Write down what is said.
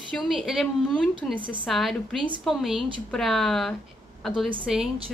Filme, ele é muito necessário, principalmente para adolescentes.